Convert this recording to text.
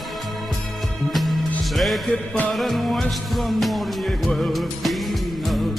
Sé que para nuestro amor llegó el final.